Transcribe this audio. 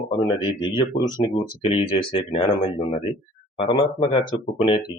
అనునది దివ్య పురుషుని గూర్చి తెలియజేసే జ్ఞానమై ఉన్నది. పరమాత్మగా చెప్పుకునే.